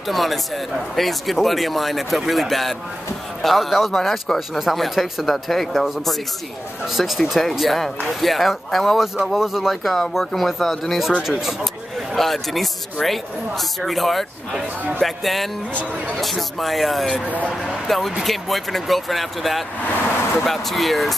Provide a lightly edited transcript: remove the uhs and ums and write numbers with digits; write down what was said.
Him on his head, and he's a good buddy of mine. I felt really bad. That was my next question: is how many takes did that take? That was a pretty 60. 60 takes, man. Yeah. And what was it like working with Denise Richards? Denise is great, she's a sweetheart. Back then, she was my. No, we became boyfriend and girlfriend after that for about 2 years.